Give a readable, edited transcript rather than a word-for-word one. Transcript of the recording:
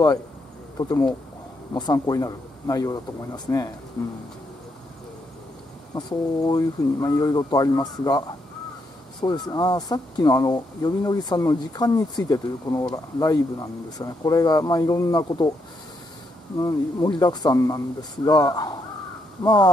はとても参考になる内容だと思いますね。そういうふうに、いろいろとありますが、そうですね。さっきのよみのりさんの時間についてというこのライブなんですがね、これが、いろんなこと、盛りだくさんなんですが、まあ、